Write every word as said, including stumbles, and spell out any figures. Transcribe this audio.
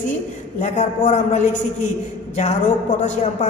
লেখার পর আমরা লিখছি কি, জারক পটাশিয়াম।